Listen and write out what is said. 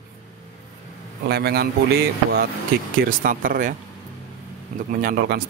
Lempengan puli buat gear starter ya, untuk menyantolkan.